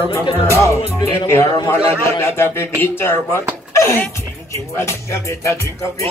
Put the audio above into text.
Around. Your man that a be bitter, but drink you a drink a better drink of it.